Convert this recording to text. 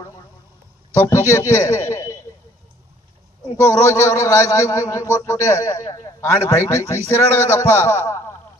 తప్పు చేస్తే ఇంకొక రోజు ఎవరైనా రాజకీయ రిపోర్ట్ ఉంటే ఆయన బయటికి తీసుకురావడమే తప్ప.